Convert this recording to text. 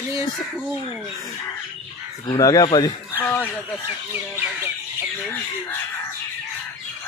सुकून। सुकून आ गया आपा जी? बहुत ज्यादा सुकून है, अमेजिंग।